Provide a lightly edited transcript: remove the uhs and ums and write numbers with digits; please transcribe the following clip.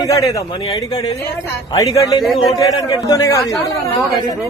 Card ఏదమ్మా? నీ ID card ఏది? ఐడి కార్డు లేదు, నువ్వు ఓటు వేయడానికి ఎట్టుతోనే కాదు ఇది.